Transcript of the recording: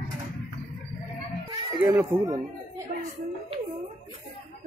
Iki mlebu kan.